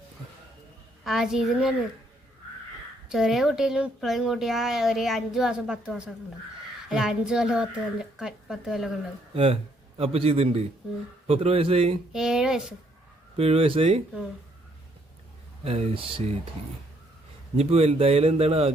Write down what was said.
ആ, ചെയ്തിട്ടുണ്ടായിരുന്നു. ചെറിയ കുട്ടിയിലും ഇപ്പോഴും കൂട്ടി ആ ഒരു 5 മാസം 10 മാസം ഒക്കെ ഉണ്ടാവും. അല്ല, 5 കൊല്ലം 10 കൊല്ലം 10 കൊല്ലമൊക്കെ ഉണ്ടാവും. ആ, അപ്പൊ ചെയ്തിട്ടുണ്ട്. ഇപ്പൊ എത്ര വയസ്സായി? 7 വയസ്സ്. ഇപ്പൊ 7 വയസ്സായി. ഉം. അത് ശരി. ഇനിയിപ്പോ വലുതായാലും എന്താണ്?